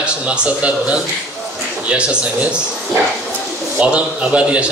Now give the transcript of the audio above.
Yaxshi maqsadlar bilan yashasangiz, odam abadiy.